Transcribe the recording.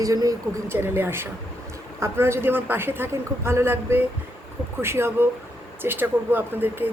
এই জন্যই কুকিং চ্যানেলে আসা। আপনারা যদি আমার পাশে থাকেন খুব ভালো লাগবে, খুব খুশি হব। চেষ্টা করব আপনাদেরকে।